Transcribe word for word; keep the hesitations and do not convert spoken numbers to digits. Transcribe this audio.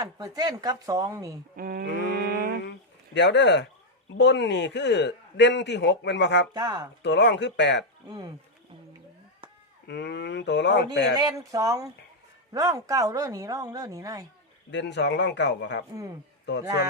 านเปอร์เซ็นต์กับสองนี่ อื อื ม มเดี๋ยวเด้อบนนี่คือเด่นที่หกแม่นบ่ครับ จ้า ตัวร่องคือแปด อืม อืมตัวร่อง ตัวนี้ แปด เล่นสองร่องเก้าเด้อนี่ร่องเด้อนี่นาย เด่นสองร่องเก้าบ่ครับ อืม ตัวส่วน